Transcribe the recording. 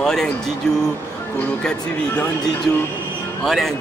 Ọ̀rẹ́ ń jíjó, Kòròkẹ́ TV gan jíjó, ọ̀rẹ́ ń.